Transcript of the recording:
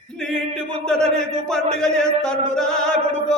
నీ ఇంటి ముందట నీకు పండుగ చేస్తాడురా కొడుకో.